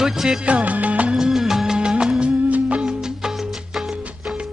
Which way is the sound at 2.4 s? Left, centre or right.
Right.